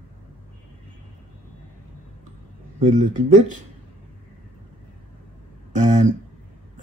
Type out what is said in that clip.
Wait a little bit and